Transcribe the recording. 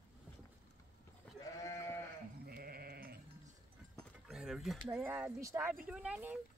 باید بیشتر بدوننیم.